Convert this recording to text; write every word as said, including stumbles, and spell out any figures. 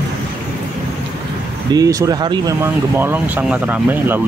Di sore hari memang Gemolong sangat ramai lalu.